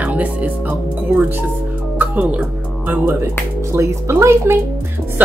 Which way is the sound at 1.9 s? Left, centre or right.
Right.